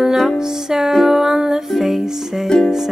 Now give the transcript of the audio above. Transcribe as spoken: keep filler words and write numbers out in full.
Also on the faces.